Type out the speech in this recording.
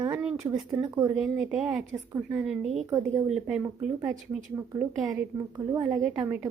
నేను చూపిస్తున్న కూరగాయలను అయితే యాడ్ చేసుకుంటున్నానండి. కొద్దిగా ఉల్లిపాయ ముక్కలు, పచ్చిమిర్చి ముక్కలు, క్యారెట్ ముక్కలు, అలాగే టమాటో.